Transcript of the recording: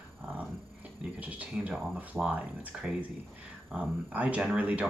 You could just change it on the fly, and it's crazy. I generally don't